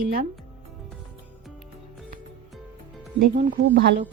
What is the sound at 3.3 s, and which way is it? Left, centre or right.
Speech, right.